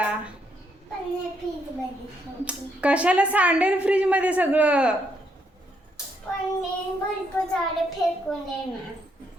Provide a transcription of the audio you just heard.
पण मी फ्रीजमध्ये ठेवते. कशाला सांडेल फ्रीजमध्ये सगळं? पण मी भरपूर झाडं फेकून देणार.